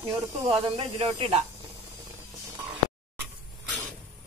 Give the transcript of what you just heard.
ഞുറുക്ക് ഗോതമ്പ് ഇതിലോട്ടിടാം.